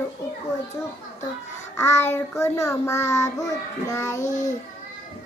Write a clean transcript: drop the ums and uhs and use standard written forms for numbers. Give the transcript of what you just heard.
উপযুক্ত আর কোনো মাবুদ নাই।